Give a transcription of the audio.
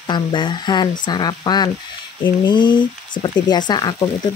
Tambahan sarapan. Ini seperti biasa Akung itu.